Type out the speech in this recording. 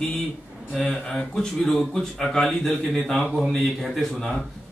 कि कुछ अकाली दल के नेताओं को हमने ये कहते सुना।